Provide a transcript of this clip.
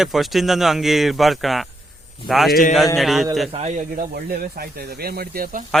ಫಸ್ಟಿಂದನೂ ಹಂಗೆ ಇರ್ಬಾರ್ದು ಕಣ, ಲಾಸ್ಟಿಂದ ನಡೆಯುತ್ತೆ. ಸಾಯ ಗಿಡ ಒಳ್ಳೆವೇ ಸಾಯ್ತಾ ಇದಾವೆ, ಏನ್ ಮಾಡ್ತೀಯಪ್ಪ?